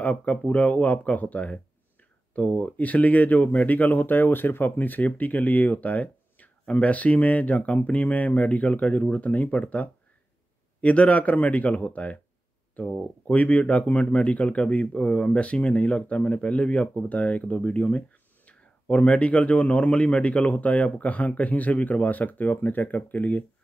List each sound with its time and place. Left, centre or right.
0.0 s speech: left